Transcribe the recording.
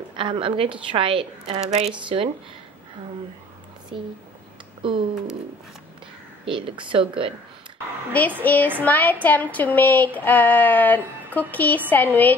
I'm going to try it very soon. See, ooh, it looks so good. This is my attempt to make a cookie sandwich.